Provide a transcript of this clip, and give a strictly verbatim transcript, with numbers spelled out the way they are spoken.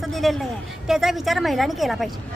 दिलेलं नाही आहे. त्याचा विचार महिलांनी केला पाहिजे.